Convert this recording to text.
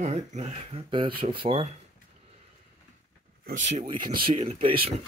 All right, not bad so far. Let's see what we can see in the basement.